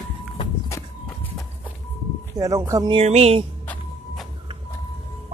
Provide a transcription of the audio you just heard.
Yeah, don't come near me.